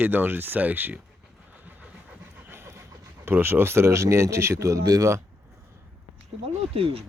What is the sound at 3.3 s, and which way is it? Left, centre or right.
Speech, right.